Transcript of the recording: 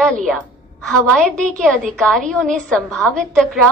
लिया। हवाई अड्डे के अधिकारियों ने संभावित टकराव।